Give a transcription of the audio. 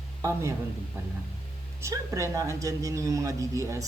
Ah, meron din pala. Siyempre, naandyan din yung mga DDS.